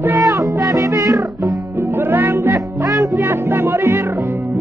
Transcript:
Deseos de vivir, grandes ansias de morir.